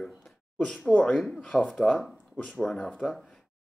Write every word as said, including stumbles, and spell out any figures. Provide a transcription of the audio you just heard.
Usbu'in hafta, usbu'in hafta.